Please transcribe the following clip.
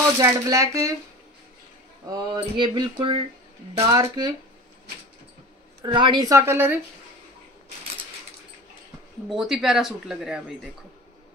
Z black और ये बिल्कुल डार्क रानी सा कलर, बहुत ही प्यारा सूट लग रहा है भाई। देखो।